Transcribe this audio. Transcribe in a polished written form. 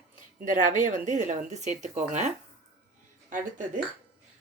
இந்த ரவையை வந்து இதில் வந்து சேர்த்துக்கோங்க. அடுத்தது